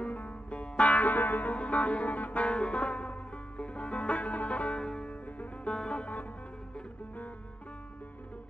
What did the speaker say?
(no speech)